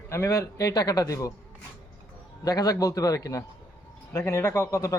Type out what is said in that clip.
আমি এবার এই টাকাটা দিব, দেখা যাক বলতে পারে কিনা। দেখেন এটা কত টাকা।